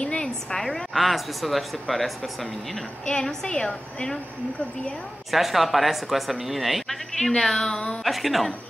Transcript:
Inspira. Ah, as pessoas acham que você parece com essa menina? É, não sei ela. Eu nunca vi ela. Você acha que ela parece com essa menina aí? Não. Acho que não.